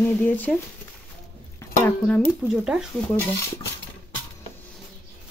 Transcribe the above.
দিয়েছে। তো এখন আমি পুজোটা শুরু করব।